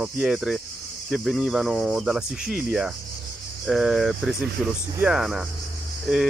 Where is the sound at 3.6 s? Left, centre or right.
Centre.